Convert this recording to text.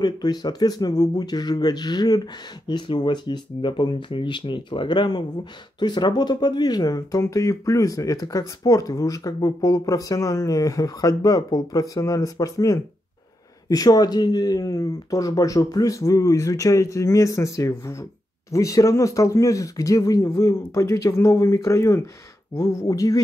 То есть, соответственно, вы будете сжигать жир, если у вас есть дополнительные лишние килограммы. То есть работа подвижная, в том-то и плюс. Это как спорт, вы уже как бы полупрофессиональная ходьба, полупрофессиональный спортсмен. Еще один тоже большой плюс: вы изучаете местности, вы все равно столкнетесь, где вы пойдете в новый микрорайон, вы удивитесь.